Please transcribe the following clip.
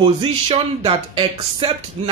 Position that except.